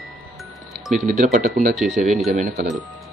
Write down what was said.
మీకు నిద్ర పట్టకుండా చేసేవే నిజమైన కలలు.